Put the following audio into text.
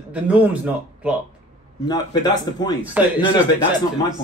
The norm's not Klopp. No, but that's the point. So no, but that's not my point.